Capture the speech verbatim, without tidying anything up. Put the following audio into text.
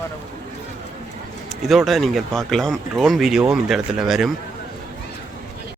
இதோட நீங்கள் பார்க்கலாம், ட்ரோன் வீடியோவும் இந்த இடத்துல வரும்.